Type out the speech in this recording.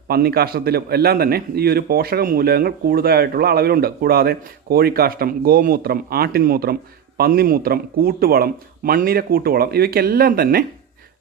പന്നിക്കാഷ്ടത്തിലും എല്ലാം തന്നെ ഈ ഒരു പോഷക മൂലകങ്ങൾ കൂടുതലായിട്ടുള്ള അളവിലുണ്ട്. കൂടാതെ കോഴിക്കാഷ്ടം, ഗോമൂത്രം, ആട്ടിൻമൂത്രം, പന്നിമൂത്രം, കൂട്ടുവളം, മണ്ണിര കൂട്ടുവളം ഇവയ്ക്കെല്ലാം തന്നെ